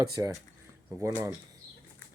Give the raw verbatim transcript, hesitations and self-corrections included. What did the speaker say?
Вона.